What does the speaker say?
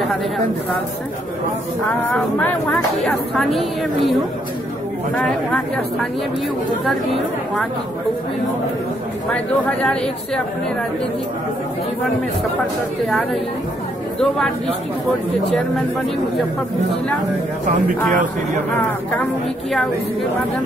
रहे अंतराल से। मैं वहाँ की स्थानीय भी हूँ, मैं वहाँ के स्थानीय भी हूँ, वोटर भी हूँ, वहाँ की बहू भी हूँ। मैं 2001 से अपने राजनीतिक जीवन में सफर करते आ रही हूँ। 2 बार डिस्ट्रिक्ट बोर्ड के चेयरमैन बनी मुजफ्फरपुर जिला। काम भी किया उस एरिया में। हाँ, काम भी किया उसके माध्यम।